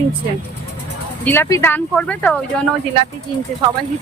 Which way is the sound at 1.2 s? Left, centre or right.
Centre.